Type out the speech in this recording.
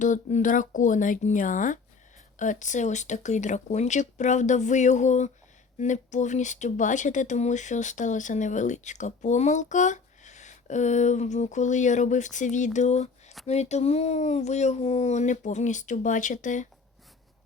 До дракона дня. Це ось такий дракончик. Правда, ви його не повністю бачите, тому що сталася невеличка помилка, коли я робив це відео. Ну і тому ви його не повністю бачите.